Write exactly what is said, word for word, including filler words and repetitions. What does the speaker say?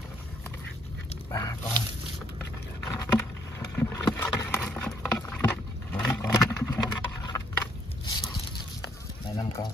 Ba con. Bốn con. Này năm con.